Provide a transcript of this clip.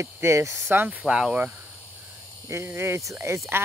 This sunflower, it's